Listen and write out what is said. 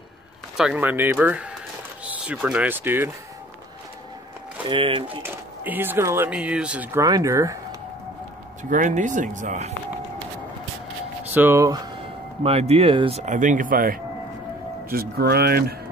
Talking to my neighbor, super nice dude, and he's gonna let me use his grinder to grind these things off. So my idea is, I think if I just grind